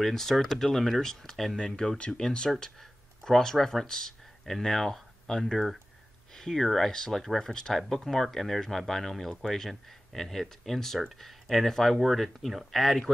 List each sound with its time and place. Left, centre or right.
0.0 s speech: centre
2.0 s speech: left
2.6 s speech: centre